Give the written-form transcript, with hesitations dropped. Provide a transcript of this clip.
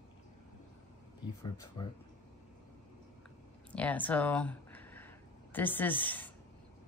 Beef ribs for it. Yeah, so this is.